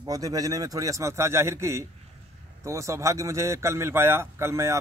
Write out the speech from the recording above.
पौधे भेजने में थोड़ी असमर्थता जाहिर की, तो वो सौभाग्य मुझे कल मिल पाया। कल मैं।